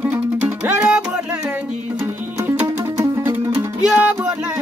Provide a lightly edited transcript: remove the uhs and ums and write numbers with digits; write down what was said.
Nara bot lenji. Ya bot.